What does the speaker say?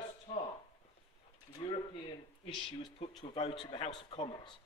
Time the European issue was put to a vote in the House of Commons.